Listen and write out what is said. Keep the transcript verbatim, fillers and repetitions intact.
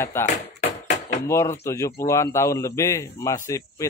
Umur tujuh puluhan tahun lebih masih fit.